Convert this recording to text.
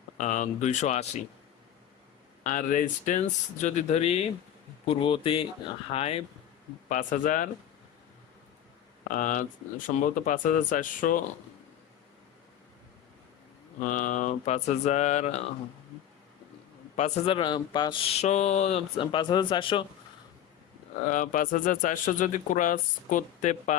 280। আর resistance যদি ধরি, পূর্ববর্তী হাই 5000, সম্ভবত 5400, 5000, 5500, 5400, 5400 যদি ক্রস করতে।